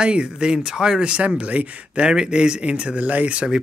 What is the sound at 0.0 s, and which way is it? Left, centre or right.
Speech, right.